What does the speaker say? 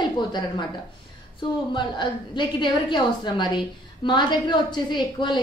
వెళ్ళిపోతారనమాట. So like ఇది ఎవరికి అవసరం మరి? మా దగ్గర వచ్చేసి ఎక్కువ.